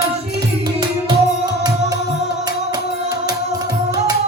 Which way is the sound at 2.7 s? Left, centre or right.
Centre.